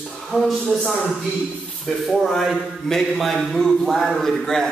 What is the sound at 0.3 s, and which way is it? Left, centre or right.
Speech, right.